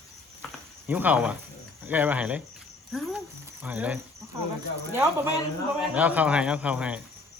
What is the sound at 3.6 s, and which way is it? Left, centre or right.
Speech, centre.